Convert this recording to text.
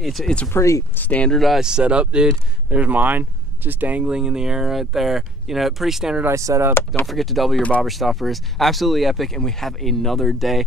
It's a pretty standardized setup, dude. There's mine just dangling in the air right there. You know, pretty standardized setup. Don't forget to double your bobber stoppers. Absolutely epic. And we have another day.